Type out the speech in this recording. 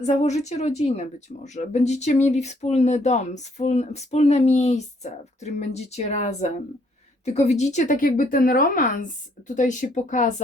Założycie rodzinę być może, będziecie mieli wspólny dom, wspólne miejsce, w którym będziecie razem. Tylko widzicie, tak jakby ten romans tutaj się pokazał.